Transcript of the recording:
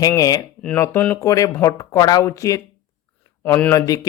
ভেঙে নতুন করে ভোট করা উচিত। অন্যদিকে।